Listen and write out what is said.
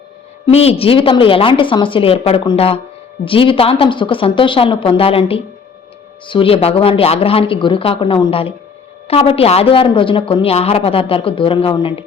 మీ జీవితంలో ఎలాంటి సమస్యలు ఏర్పడకుండా జీవితాంతం సుఖ సంతోషాలను పొందాలంటే సూర్య భగవానుడి ఆగ్రహానికి గురి కాకుండా ఉండాలి. కాబట్టి ఆదివారం రోజున కొన్ని ఆహార పదార్థాలకు దూరంగా ఉండండి.